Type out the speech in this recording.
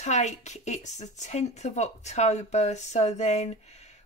Take, it's the 10th of October, so then